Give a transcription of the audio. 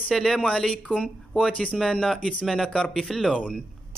Ssalamu ɛalaykum, wa tismana, ittsmana-k Ṛebbi fell-awen.